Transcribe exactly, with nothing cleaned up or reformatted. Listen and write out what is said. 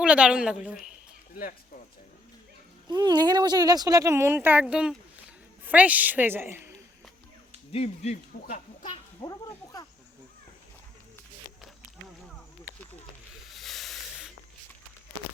ওগুলো দারুণ লাগলো। রিল্যাক্স করার জায়গা। হুম, এখানে বসে রিল্যাক্স করলে একটা মনটা একদম ফ্রেশ হয়ে যায়। ডিম ডিম পোকা পোকা বড় বড় পোকা।